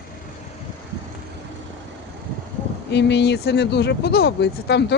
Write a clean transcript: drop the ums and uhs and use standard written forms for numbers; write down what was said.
І мені це не дуже подобається. Там